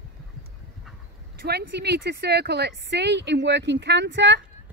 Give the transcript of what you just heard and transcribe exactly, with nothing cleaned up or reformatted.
twenty metre circle at C in working canter.